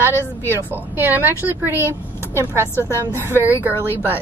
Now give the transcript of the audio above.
That is beautiful. And I'm actually pretty impressed with them. They're very girly, but